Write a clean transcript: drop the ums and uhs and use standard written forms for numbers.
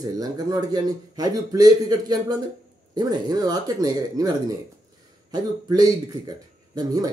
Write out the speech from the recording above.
සෙල්ලම් කරනවට කියන්නේ. Have you play cricket කියන්න පුළුවන්ද? එහෙම නෑ. එහෙම වාක්‍යයක් නෑ. ඒක නිවැරදි නෑ. Have you played cricket? දැන් මෙහෙමයි.